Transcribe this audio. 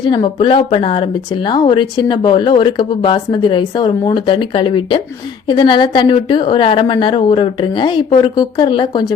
நம்ம புலாவ் பண்ண ஆரம்பிச்சிடலாம். ஒரு சின்ன பவுலில் ஒரு கப்பு பாஸ்மதி ரைஸை ஒரு 3 தண்ணி கழுவிட்டு இதை நல்லா தண்ணி விட்டு ஒரு அரை மணி நேரம் ஊற விட்டுருங்க. இப்போ ஒரு குக்கரில் கொஞ்சம்